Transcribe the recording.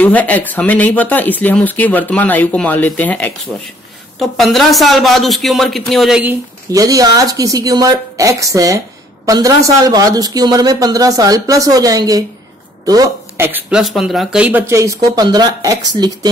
है x, हमें नहीं पता, इसलिए हम उसकी वर्तमान आयु को मान लेते हैं x वर्ष। तो 15 साल बाद उसकी उम्र कितनी हो जाएगी? यदि आज किसी की उम्र x है, 15 साल बाद उसकी उम्र में 15 साल प्लस हो जाएंगे, तो x plus 15। कई बच्चे इसको 15x लिखते।